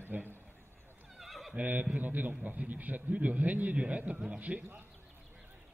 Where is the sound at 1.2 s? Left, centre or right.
Centre.